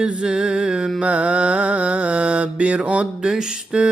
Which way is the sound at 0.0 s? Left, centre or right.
Centre.